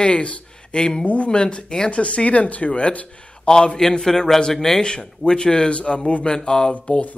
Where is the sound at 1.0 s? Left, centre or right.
Left.